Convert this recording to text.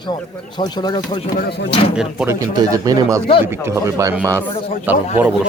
600 টাকা, 600 টাকা, 600। এরপরে কিন্তু এই যে বেনে মাছগুলি বিক্রি হবে, বাইম মাছ, তারপর বড় বড়।